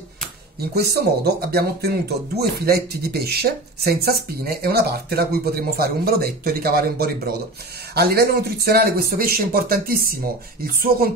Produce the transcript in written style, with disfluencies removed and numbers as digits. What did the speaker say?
In questo modo abbiamo ottenuto due filetti di pesce senza spine e una parte da cui potremo fare un brodetto e ricavare un po' di brodo. A livello nutrizionale questo pesce è importantissimo, il suo contenuto